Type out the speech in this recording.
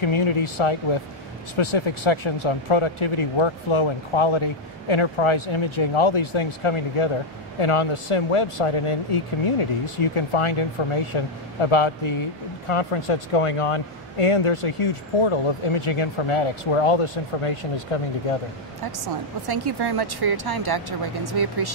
Community site with specific sections on productivity, workflow, and quality, enterprise imaging, all these things coming together. And on the SIIM website and in eCommunities, you can find information about the conference that's going on. And there's a huge portal of imaging informatics where all this information is coming together. Excellent. Well, thank you very much for your time, Dr. Wiggins. We appreciate